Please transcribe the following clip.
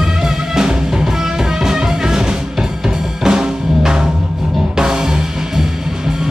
(no speech)